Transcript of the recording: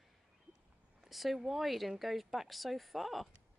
So wide and goes back so far.